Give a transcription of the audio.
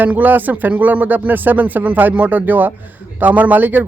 ফ্যানগুলো আছে, ফ্যানগুলোর মধ্যে আপনার 775 মোটর দেওয়া। তো আমার মালিকের।